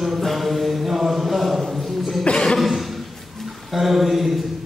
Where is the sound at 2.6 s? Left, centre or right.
Centre.